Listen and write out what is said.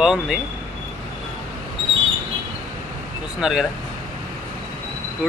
బాగుంది, చూస్తున్నారు కదా. 2.